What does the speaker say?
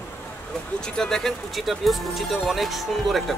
এবং কুচিটা দেখেন, কুচিটা বিয়স, কুচিটা অনেক সুন্দর একটা।